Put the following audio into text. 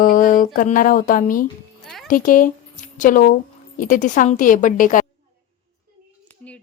करणार आहोत आम्ही. ठीक आहे, चलो. इथे ती सांगते बड्डे का.